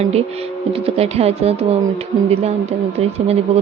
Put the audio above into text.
भांडी. मग तिथं काय ठेवायचं ना, तर मग मी ठेवून दिलं. आणि त्यानंतर ह्याच्यामध्ये बघत.